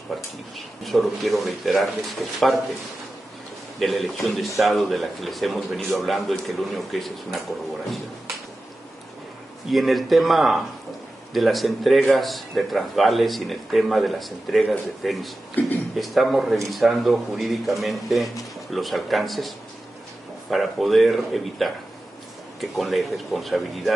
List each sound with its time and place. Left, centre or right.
0.6 s speech: centre
3.8 s speech: centre
9.7 s speech: centre
15.6 s speech: left
16.0 s speech: centre